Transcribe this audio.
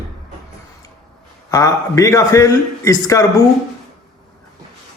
Big apple, স্কারবু।